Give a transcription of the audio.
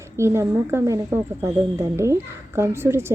ఈ నమ్మకం వెనుక ఒక కథ ఉందండి. కంసుడి.